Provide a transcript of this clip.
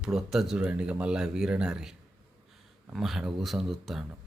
ఇప్పుడు వస్తుంది చూడండి ఇక మళ్ళీ వీరనారి. అమ్మ ఆడ కూర్చొని చూస్తాను.